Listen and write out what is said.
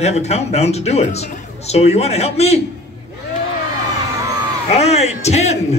Have a countdown to do it. So you want to help me? All right, 10.